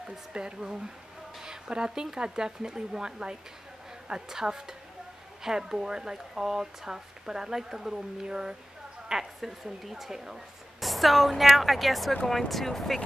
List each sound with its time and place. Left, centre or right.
0.3 s speech: centre